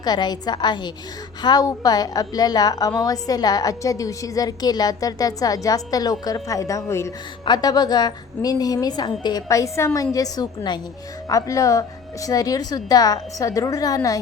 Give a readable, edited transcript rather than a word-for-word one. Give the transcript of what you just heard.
करायचा आहे. हा उपाय आपल्याला अमावस्येला आजच्या दिवशी जर केला तर त्याचा जास्त लवकर फायदा होईल. आता बघा, मी नेहमी सांगते, पैसा म्हणजे सुख नाही, आपलं शरीरसुद्धा सदृढ राहणं.